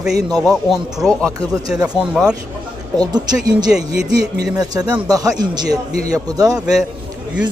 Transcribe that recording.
Huawei Nova 10 Pro akıllı telefon var. Oldukça ince, 7 milimetreden daha ince bir yapıda ve 100